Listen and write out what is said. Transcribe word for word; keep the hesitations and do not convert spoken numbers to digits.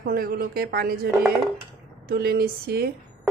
এখন এগুলোকে পানি ঝরিয়ে তুলে নিচ্ছি।